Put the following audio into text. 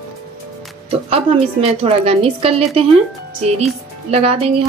तो अब हम इसमें थोड़ा गार्निश कर लेते हैं, चेरी लगा देंगे।